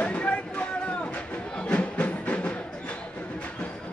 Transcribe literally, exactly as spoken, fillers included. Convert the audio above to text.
જય.